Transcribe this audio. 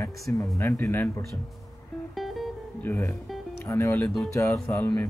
Maximum 99% जो है आने वाले 2-4 साल में।